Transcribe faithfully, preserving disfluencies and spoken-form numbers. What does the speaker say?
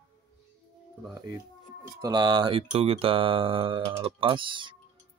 Setelah itu, setelah itu kita lepas.